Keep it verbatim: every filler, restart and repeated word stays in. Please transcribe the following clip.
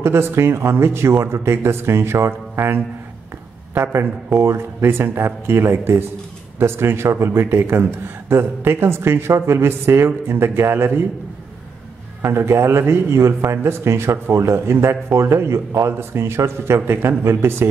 To the screen on which you want to take the screenshot and tap and hold recent app key like this. The screenshot will be taken. The taken screenshot will be saved in the gallery. Under gallery you will find the screenshot folder. In that folder, you all the screenshots which you have taken will be saved.